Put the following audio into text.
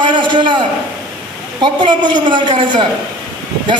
बाहेर असलेला पप्पूला पंतप्रधान करायचा. या.